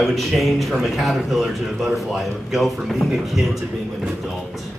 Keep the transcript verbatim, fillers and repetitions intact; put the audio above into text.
Would change from a caterpillar to a butterfly. I would go from being a kid to being an adult.